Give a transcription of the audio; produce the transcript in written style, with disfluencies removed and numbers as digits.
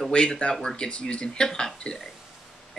The way that that word gets used in hip hop today.